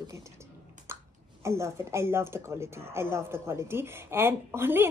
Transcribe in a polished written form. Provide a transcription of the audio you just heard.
Look at it. I love it. I love the quality. I love the quality. And only